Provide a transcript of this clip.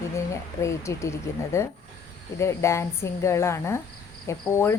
ഇതിന് റേറ്റ് ഇട്ടിരിക്കുന്നത്. ഇത് ഡാൻസിങ് ഗേളാണ്. എപ്പോഴും.